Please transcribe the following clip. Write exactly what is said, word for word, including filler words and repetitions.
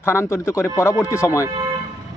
স্থানান্তরিত করে পরবর্তী সময়।